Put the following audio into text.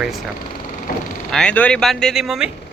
પૈસા અહીં દોરી બાંધી દીધી મમ્મી.